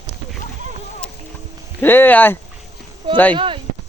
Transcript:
রে আয় যাই।